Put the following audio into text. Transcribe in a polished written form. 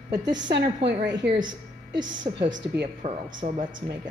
But this center point right here is supposed to be a pearl, so let's make